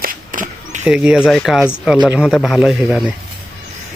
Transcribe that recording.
এগিয়ে যায় কাজ, আল্লাহর রহমতে ভালোই হইবানে।